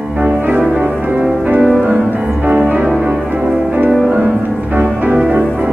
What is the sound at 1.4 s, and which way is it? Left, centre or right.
Music, right.